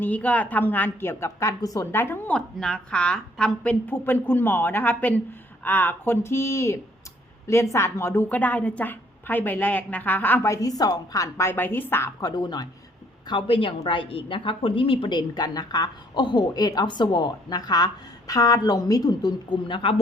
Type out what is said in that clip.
นี้ก็ทำงานเกี่ยวกับการกุศลได้ทั้งหมดนะคะทำเป็นผู้เป็นคุณหมอนะคะ เป็น คนที่ เรียนศาสตร์หมอดูก็ได้นะจ๊ะไพ่ใบแรกนะคะใบที่สองผ่านไปใบที่สามขอดูหน่อย เขาเป็นอย่างไรอีกนะคะ คนที่มีประเด็นกันนะคะ โอ้โห Eight of Swords นะคะธาตุลมมิถุนตุลกุมนะคะ